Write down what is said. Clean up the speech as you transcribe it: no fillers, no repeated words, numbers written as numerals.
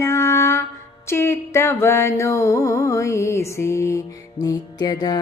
ಚಿತ್ತವನೋಯಿಸಿ ನಿತ್ಯದ.